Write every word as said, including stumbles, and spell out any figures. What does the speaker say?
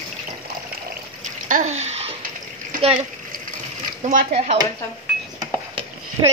Uh, good. The water help. Want some?